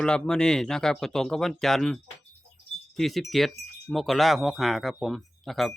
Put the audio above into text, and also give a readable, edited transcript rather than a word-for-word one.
ำหรับมื้อนี้นะครับก็ตรงกับวันจันทร์ ที่ 17 มกราคม 65ครับผมนะครับ